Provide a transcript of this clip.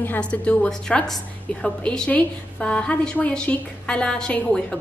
Has to do with trucks، يحب أي شيء، فهذه شوية شيك على شيء هو يحبه.